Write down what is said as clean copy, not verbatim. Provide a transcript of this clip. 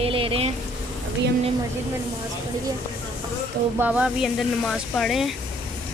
ले रहे हैं। अभी हमने मस्जिद में नमाज़ पढ़ी है, तो बाबा अभी अंदर नमाज़ पढ़ रहे हैं।